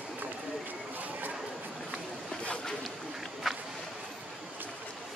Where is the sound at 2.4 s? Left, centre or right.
Left.